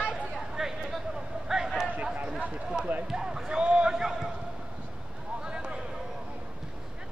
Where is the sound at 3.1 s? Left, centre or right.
Centre.